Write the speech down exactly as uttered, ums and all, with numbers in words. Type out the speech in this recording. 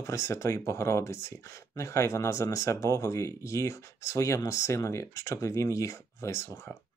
Пресвятої Богородиці. Нехай вона занесе Богові їх, своєму синові, щоби він їх вислухав.